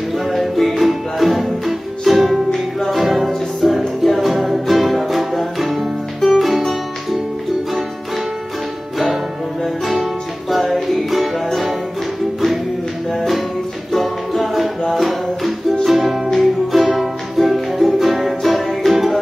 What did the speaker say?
เลยเปลี่ยนแปลงฉันไม่กล้าจะสัญญาด้วยคำใด รักเรานั้นจะไปอีกไกล หรือวันไหนจะต้องร้างรา ฉันไม่รู้ไม่เคยแน่ใจ